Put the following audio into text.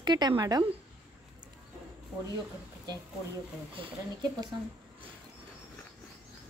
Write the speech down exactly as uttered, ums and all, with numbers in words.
Biscuit है madam. Oreo के होखे चाहे कोरियो के होखे, ओकरा नइखे पसंद।